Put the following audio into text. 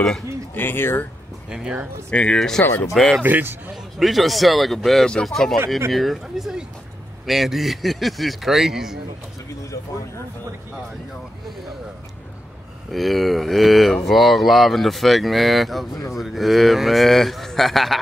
In here. In here. In here. You sound like a bad bitch. Bitch just sound like a bad bitch. Talking about in here. Andy, this is crazy. Yeah. Vlog live in effect, man. You know what it is, yeah, man.